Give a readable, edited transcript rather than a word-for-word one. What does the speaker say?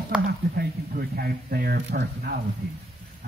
Also have to take into account their personalities.